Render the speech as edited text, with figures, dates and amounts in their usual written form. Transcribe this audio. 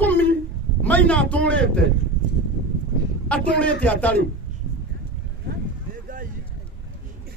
10 Maina atũrĩte atarĩ.